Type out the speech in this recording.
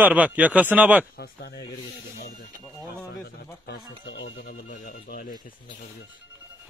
Var bak, yakasına bak. Hastaneye geri götürüyorum abi de. Bak, oradan alıyorsun bak. Hastaneye oradan alırlar ya. Orada aileye teslim yapabiliyoruz.